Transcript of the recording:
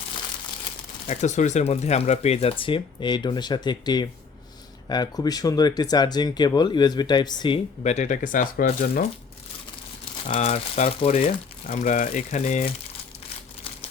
অ্যাক্সেসরিজের মধ্যে আমরা পেয়ে যাচ্ছি এই ড্রোনের সাথে একটি খুবই সুন্দর একটি charging cable, USB type C, ব্যাটারিটাকে charge করার জন্য। আর তারপরে আমরা এখানে